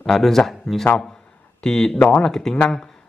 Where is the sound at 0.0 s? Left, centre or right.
Centre.